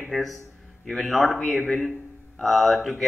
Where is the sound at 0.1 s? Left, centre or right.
Centre.